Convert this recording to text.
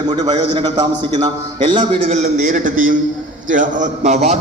മുഴുവൻ വയോജനങ്ങൾ താമസിക്കുന്ന എല്ലാ വീടുകളിലും നേരിട്ടെത്തിയും വാർഡ്.